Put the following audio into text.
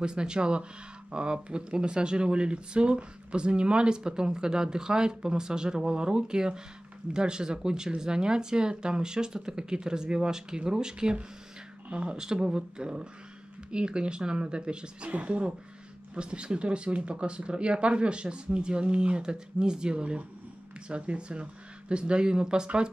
Сначала вот помассажировали лицо, позанимались, потом, когда отдыхает, помассажировала руки. Дальше закончили занятия, там еще что-то, какие-то развивашки, игрушки. Чтобы вот... И, конечно, нам надо опять сейчас физкультуру. Просто физкультуру сегодня пока с утра. Я порвешь сейчас не сделали, соответственно. То есть даю ему поспать.